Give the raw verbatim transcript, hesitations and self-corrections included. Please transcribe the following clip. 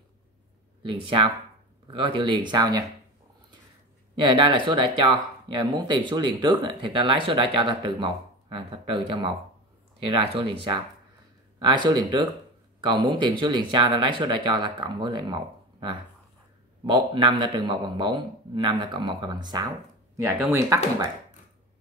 Liền sau, có chữ liền sau nha. Như vậy đây là số đã cho. Giờ muốn tìm số liền trước thì ta lấy số đã cho ta trừ một, à, ta trừ cho một thì ra số liền sau. À, số liền trước. Còn muốn tìm số liền sau ta lấy số đã cho ta cộng với lại một. À, bốn, năm ta trừ một bằng bốn, năm ta cộng một là bằng sáu. Dạ, cái nguyên tắc như vậy.